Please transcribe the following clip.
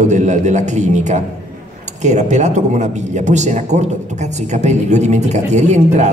Della clinica, che era pelato come una biglia, poi se n'è accorto, ha detto cazzo i capelli li ho dimenticati, è rientrato.